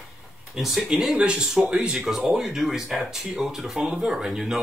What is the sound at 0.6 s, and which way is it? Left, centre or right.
Speech, centre.